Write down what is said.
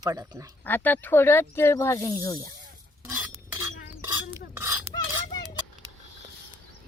पडत नाही. आता थोडं तीळ भाजून घेऊया.